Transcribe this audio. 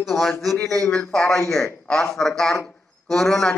को मजदूरी नहीं मिल पा रही है। आज सरकार कोरोना।